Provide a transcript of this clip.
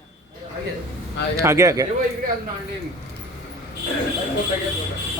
हा, घ्या घ्या. इकडे अजून आणले मी.